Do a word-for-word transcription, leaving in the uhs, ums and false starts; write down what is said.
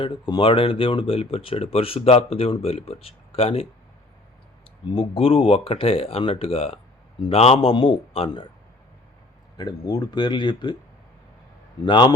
కుమారుడైన దేవుని బయలుపరిచాడు, పరిశుద్ధాత్మ దేవుని బయలుపరిచాడు. కానీ ముగ్గురు ఒక్కటే అన్నట్టుగా నామము అన్నాడు. అంటే మూడు పేర్లు చెప్పి నామ.